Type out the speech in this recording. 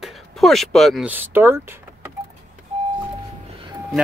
Push button start.